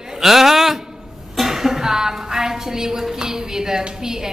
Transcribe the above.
I actually working with a P.